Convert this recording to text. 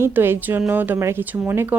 তো এর জন্য তোমরা কিছু মনে করো।